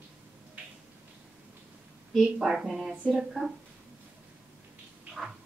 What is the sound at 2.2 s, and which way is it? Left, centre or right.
A woman's voice, centre.